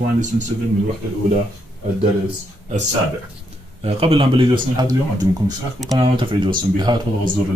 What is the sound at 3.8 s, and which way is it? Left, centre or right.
Speech, right.